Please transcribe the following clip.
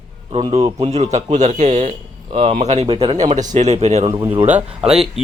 రెండు పుంజులు తక్కువ ధరకే అమ్మకానికి పెట్టారండి. ఏమంటే సేల్ అయిపోయినాయి రెండు పుంజులు కూడా. అలాగే.